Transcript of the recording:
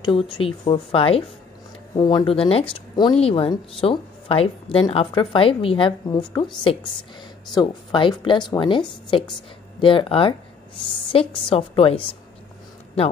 2, 3, 4, 5. Move on to the next, only 1, so 5. Then after 5 we have moved to 6. So 5 plus 1 is 6. There are 6 soft toys. Now